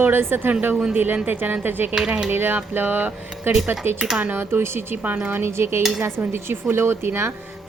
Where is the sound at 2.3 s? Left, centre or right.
Right.